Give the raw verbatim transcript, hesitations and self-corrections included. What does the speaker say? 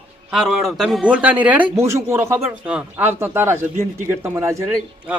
હારું હેડો, તમે બોલતા નહીં, રેડી. હું શું કોરો ખબર? હા. આવતા તારા સભ્યની ટિકિટ તમને આલશે, રેડી. હા.